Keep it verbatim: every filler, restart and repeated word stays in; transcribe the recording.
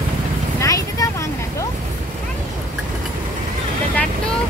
நான் இதுதான் வாங்கினேன். இந்த தட்டு.